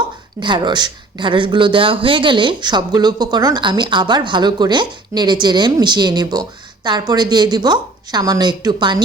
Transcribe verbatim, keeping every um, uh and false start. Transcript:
ঢ্যাঁড়স। ঢ্যাঁড়সগুলো দেওয়া হয়ে গেলে সবগুলো উপকরণ আমি আবার ভালো করে নেড়ে চেড়ে মিশিয়ে নেব। তারপরে দিয়ে দিব সামান্য একটু পানি।